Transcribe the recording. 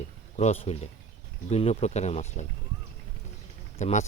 Cross হইলে বিভিন্ন প্রকারের মাছ লাগবে। তা মাছ।